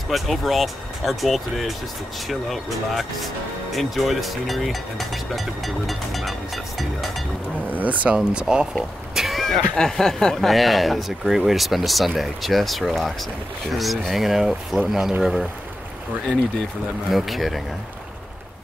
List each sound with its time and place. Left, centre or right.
0.1 s speech: centre
7.7 s speech: right
8.3 s speech: centre
9.1 s speech: centre
17.1 s speech: centre